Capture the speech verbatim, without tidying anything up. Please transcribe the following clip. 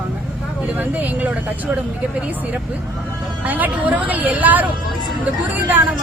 இது வந்து எங்களோட கட்சியோட மிகப்பெரிய சிறப்பு. அதங்காட்டி உறவுகள் எல்லாரும் இந்த குருதி தானம்.